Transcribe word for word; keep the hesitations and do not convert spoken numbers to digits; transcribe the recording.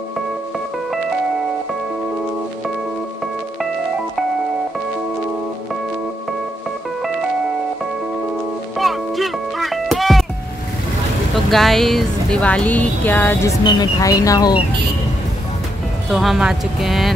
तो गाइस दिवाली क्या जिसमें मिठाई ना हो, तो हम आ चुके हैं।